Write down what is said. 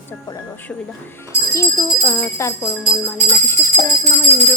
পড়ার অসুবিধা, কিন্তু তারপরও মন মানে না। বিশেষ করে এখন আমার ইনডোর।